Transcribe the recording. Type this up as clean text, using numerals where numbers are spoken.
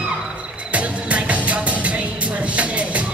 Look like it's about to rain, what a shame.